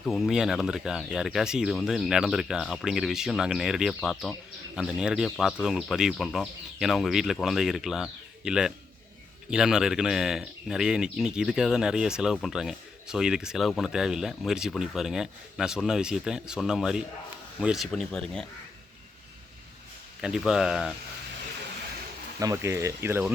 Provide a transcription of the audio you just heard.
உண்மையாக நடந்திருக்கா, யாருக்காச்சும் இது வந்து நடந்திருக்கா அப்படிங்கிற விஷயம் நாங்கள் நேரடியாக பார்த்தோம். அந்த நேரடியாக பார்த்ததை உங்களுக்கு பதிவு பண்ணுறோம். ஏன்னா உங்கள் வீட்டில் குழந்தைங்க இருக்கலாம், இல்லை இளம் நேரம் இருக்குன்னு நிறைய இன்றைக்கி இதுக்காக தான் நிறைய செலவு பண்ணுறாங்க. ஸோ இதுக்கு செலவு பண்ண தேவையில்லை. முயற்சி பண்ணி பாருங்கள். நான் சொன்ன விஷயத்த சொன்ன மாதிரி முயற்சி பண்ணி பாருங்கள். கண்டிப்பாக நமக்கு இதில் ஒன்றும்.